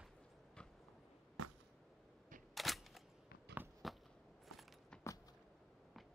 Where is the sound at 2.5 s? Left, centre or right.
Centre.